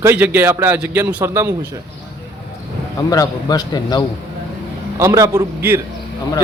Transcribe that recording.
કઈ જગ્યાએ આપણે આ જગ્યાનું સરનામું શું છે? અમરાપુર બસ સ્ટેન્ડ નવું. અમરાપુર ગીર.